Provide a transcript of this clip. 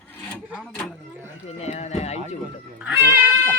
പിന്നെ ഞാൻ അഴിച്ചു വിടും.